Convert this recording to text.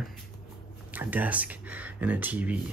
A desk and a TV.